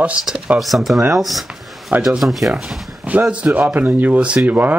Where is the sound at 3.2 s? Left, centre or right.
Right.